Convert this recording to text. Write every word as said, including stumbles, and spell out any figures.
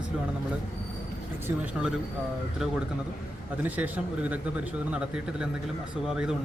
ാണ് നമ്മൾ എക്സ്ഹ്യൂമേഷനുള്ളൊരു ഉത്തരവ് കൊടുക്കുന്നതും. അതിനുശേഷം ഒരു വിദഗ്ധ പരിശോധന നടത്തിയിട്ട് ഇതിലെന്തെങ്കിലും അസ്വാഭാവികത.